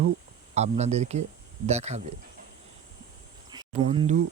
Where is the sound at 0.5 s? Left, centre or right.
Centre.